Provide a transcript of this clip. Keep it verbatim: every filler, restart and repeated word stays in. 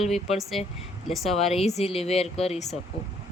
પડશે, એટલે સવારે ઇઝીલી વેર કરી શકો.